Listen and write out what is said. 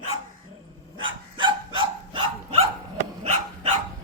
(no speech)